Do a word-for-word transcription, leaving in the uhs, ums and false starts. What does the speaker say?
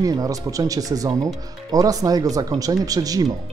Na rozpoczęcie sezonu oraz na jego zakończenie przed zimą.